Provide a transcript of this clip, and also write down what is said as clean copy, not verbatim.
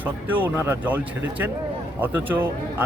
সত্ত্বেও ওনারা জল ছেড়েছেন, অথচ।